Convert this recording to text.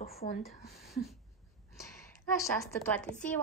Profund. Așa stă toată ziua.